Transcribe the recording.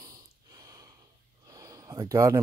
I got him.